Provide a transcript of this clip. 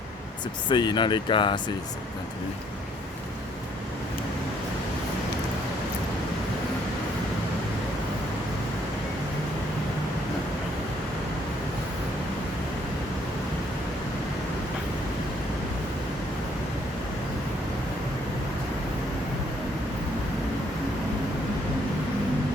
14:40 นาที